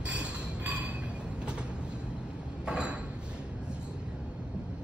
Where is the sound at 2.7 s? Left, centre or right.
Centre.